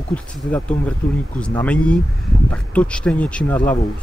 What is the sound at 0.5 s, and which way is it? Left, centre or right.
Speech, centre.